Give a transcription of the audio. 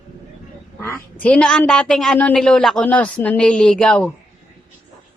Ha? Sino ang dating ano ni Lola Kunos na niligaw?